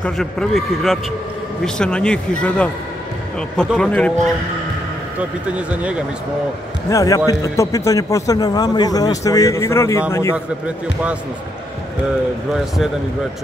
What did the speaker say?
Kažem, prvih igrača. Vi ste na njih izgleda poklonili. Pa dobro, to je pitanje za njega, mi smo... Ne, ali ja to pitanje postavljam vama i da ste vi igrali na njih. Dakle, preti opasnost broja 7 i broja